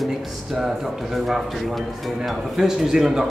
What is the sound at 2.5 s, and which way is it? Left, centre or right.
Speech, centre.